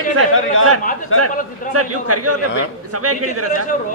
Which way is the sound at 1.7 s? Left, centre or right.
Right.